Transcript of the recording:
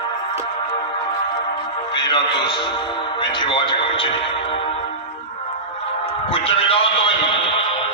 പീലാത്തോസ് വിധിവാചകം ഉച്ചരിക്കുന്നു. കുറ്റമില്ലാത്തവൻ.